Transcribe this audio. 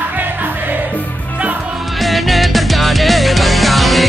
Ini terjadi berkali.